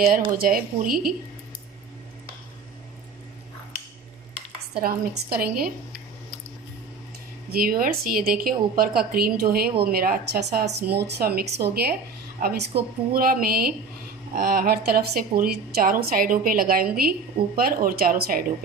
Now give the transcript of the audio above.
Layer हो जाए पूरी। इस तरह मिक्स करेंगे। जी व्यूअर्स, ये देखिए ऊपर का क्रीम जो है वो मेरा अच्छा सा स्मूथ सा मिक्स हो गया है। अब इसको पूरा मैं हर तरफ से पूरी चारों साइडों पे लगाऊंगी, ऊपर और चारों साइडों पे।